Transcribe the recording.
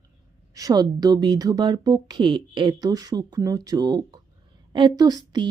সদ্য বিধবার পক্ষে এত শুকনো চোখ, এত।